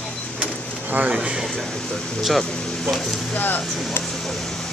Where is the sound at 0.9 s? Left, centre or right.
Right.